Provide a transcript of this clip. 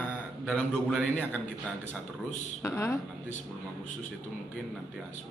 Dalam 2 bulan ini akan kita gesa terus. Nanti sebelum Agustus itu mungkin nanti.